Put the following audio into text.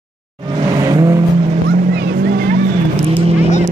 (no speech)